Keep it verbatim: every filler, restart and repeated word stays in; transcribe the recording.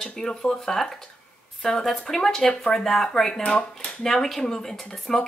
A beautiful effect. So that's pretty much it for that right now. Now we can move into the smoky.